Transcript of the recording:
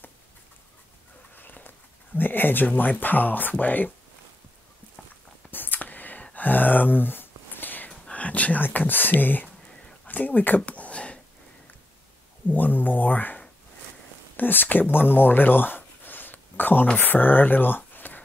On the edge of my pathway. Actually, I can see, I think we could, one more. Let's get one more little conifer, little.